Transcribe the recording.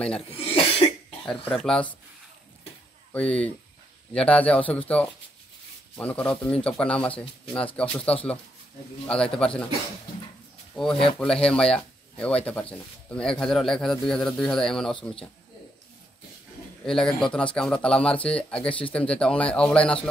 আর কি। এরপরে প্লাস ওই যেটা যে অসুস্থ, মনে করো তুমি জব কার্ড নাম আছে, তুমি আজকে অসুস্থ আসলো, কাজ আইতে পারছে না, ও হে পোলা হে মায়া, হেও আইতে পারছে না। তুমি 1000 হলে 1000, 2000 2000, এমন অসমস্যা। এই লাগে গত আজকে আমরা তালা মারছি। আগের সিস্টেম যেটা অনলাইন অফলাইন আসলো।